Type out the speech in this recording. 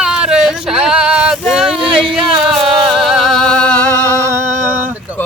সাজাইয়া।